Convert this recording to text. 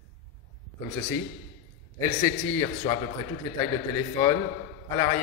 Comme ceci. Elle s'étire sur à peu près toutes les tailles de téléphone. À l'arrière,